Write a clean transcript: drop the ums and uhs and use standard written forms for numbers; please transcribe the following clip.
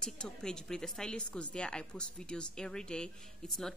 TikTok page, Brie the Stylist, because there I post videos every day. It's not